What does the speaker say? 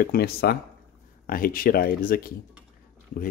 Vai começar a retirar eles aqui do